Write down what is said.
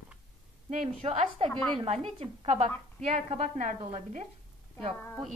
Neymiş o? Aç da görelim anneciğim. Kabak. Diğer kabak nerede olabilir? Yok. Bu.